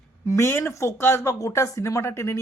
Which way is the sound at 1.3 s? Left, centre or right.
Left.